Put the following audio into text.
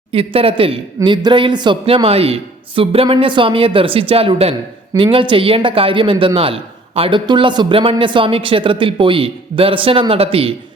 ഇത്തരത്തിൽ നിദ്രയിൽ സ്വപ്നമായി സുബ്രഹ്മണ്യസ്വാമിയെ ദർശിച്ചാലുടൻ നിങ്ങൾ ചെയ്യേണ്ട കാര്യമെന്തെന്നാൽ അടുത്തുള്ള സുബ്രഹ്മണ്യസ്വാമി ക്ഷേത്രത്തിൽ പോയി ദർശനം നടത്തി.